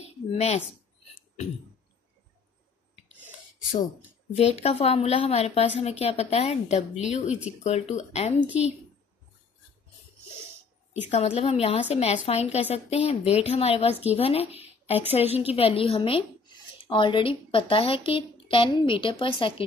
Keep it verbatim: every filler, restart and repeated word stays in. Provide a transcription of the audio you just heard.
Mass. सो wait का formula हमारे पास हमें क्या पता है, W is equal to m g। इसका मतलब हम यहाँ से मैस फाइंड कर सकते हैं। वेट हमारे पास गिवन है, एक्सेलरेशन की वैल्यू हमें ऑलरेडी पता है कि टेन मीटर पर सेकंड।